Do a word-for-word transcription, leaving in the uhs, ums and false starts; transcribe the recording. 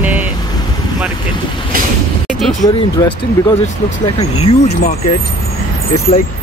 Market. It looks very interesting because it looks like a huge market. It's like.